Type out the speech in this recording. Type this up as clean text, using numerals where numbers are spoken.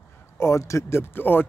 Or